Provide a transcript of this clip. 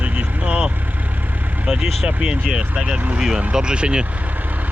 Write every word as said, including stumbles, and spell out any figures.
No, dwadzieścia pięć jest, tak jak mówiłem. Dobrze się nie,